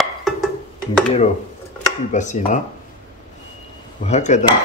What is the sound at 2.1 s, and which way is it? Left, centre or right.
Speech, left.